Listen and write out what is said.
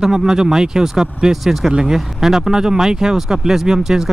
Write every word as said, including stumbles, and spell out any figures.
हम अपना जो माइक है उसका प्लेस चेंज कर लेंगे एंड अपना जो माइक है उसका प्लेस भी हम चेंज कर।